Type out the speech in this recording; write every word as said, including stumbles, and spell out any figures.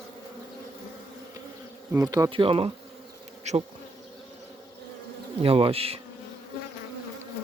Yumurta atıyor ama çok yavaş.